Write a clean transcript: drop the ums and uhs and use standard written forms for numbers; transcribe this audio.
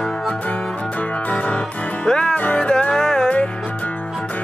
Every day.